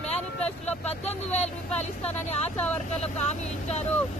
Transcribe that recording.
మేనిఫెస్టోలో 18,000 రూపాయలు ఇస్తానని ఆశా వర్కర్లకు హామీ ఇచ్చారు.